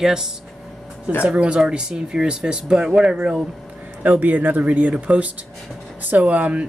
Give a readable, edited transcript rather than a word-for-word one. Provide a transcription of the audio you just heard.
Guess, since everyone's already seen Furious Fist, but whatever, it'll be another video to post. So,